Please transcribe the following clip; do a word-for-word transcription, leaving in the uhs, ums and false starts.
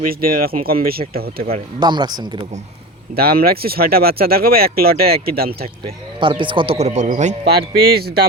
বিশ দিন এরকম কম বেশি একটা হতে পারে। দাম রাখছেন কিরকম? দাম রাখছি ছয়টা বাচ্চা দেখাবো, এক লটে একই দাম থাকবে। পার পিস কত করে পড়বে ভাই? পার পিস দাম।